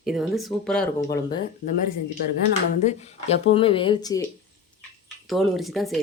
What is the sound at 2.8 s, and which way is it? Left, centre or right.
Speech, centre.